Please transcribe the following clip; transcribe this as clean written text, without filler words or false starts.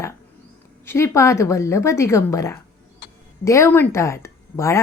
श्रीपाद वल्लभ दिगंबरा. देव म्हणतात, बाळा.